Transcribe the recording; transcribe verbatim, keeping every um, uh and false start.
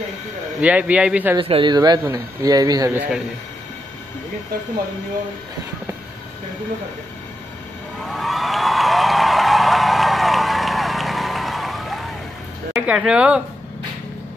We I V I P service कर दी तो भाई तूने, V I P service कर दी। लेकिन फर्क तो मालूम नहीं हुआ। कैसे हो?